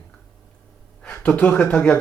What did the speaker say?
To trochę tak jak